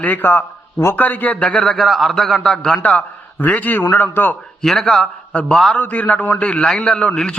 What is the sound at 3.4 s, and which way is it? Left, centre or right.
Speech, left.